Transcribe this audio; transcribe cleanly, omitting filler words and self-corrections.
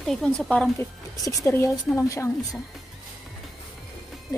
Take so parang 50, 60 riyals na lang siya ang isa.